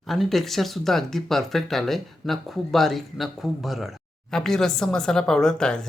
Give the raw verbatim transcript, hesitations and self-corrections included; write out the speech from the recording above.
आणि टेक्स्चरसुद्धा अगदी परफेक्ट आलं आहे, ना खूप बारीक ना खूप भरड. आपली रस्सा मसाला पावडर तयार झाली.